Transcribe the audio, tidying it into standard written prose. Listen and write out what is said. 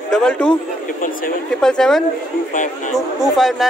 22 777 777 259 259।